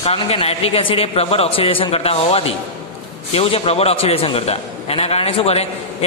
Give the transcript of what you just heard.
કારણ કે nitric acid એ પ્રબળ ઓક્સિડેશન કરતા હોવાથી, કેવું છે? પ્રબળ ઓક્સિડેશન કરતા, એના કારણે શું કરે? એ